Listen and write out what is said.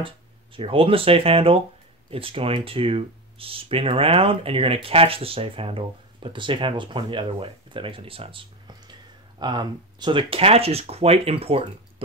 So you're holding the safe handle, it's going to spin around, and you're going to catch the safe handle, but the safe handle is pointing the other way, if that makes any sense. So the catch is quite important.